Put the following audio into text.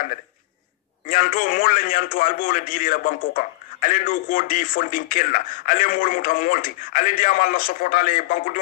Ne de. Ɲantoo, moolu la ɲantoo, ali be wo le dii la i la bankoo kaŋ. Ali ye dookuwo dii fondinkeelu la. Ali ye moolu muta moolu ti. Ali ye diyaamu ali la support, ali ye banku diŋolu.